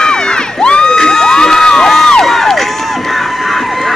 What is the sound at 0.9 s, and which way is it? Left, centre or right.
Crowd, centre.